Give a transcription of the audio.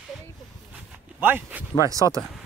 Vai? Vai, solta.